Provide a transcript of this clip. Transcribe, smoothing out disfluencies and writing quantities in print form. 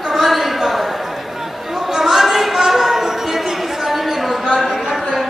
कमा नहीं पा रहा है, तो वो कमा नहीं पा रहा है तो खेती किसानी में रोजगार भी घट रहे हैं।